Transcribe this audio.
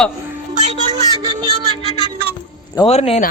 ఎవరు నేనా?